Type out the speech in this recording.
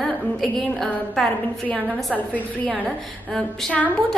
Again paraben free ആണ്, sulphate free ആണ്. Shampoo.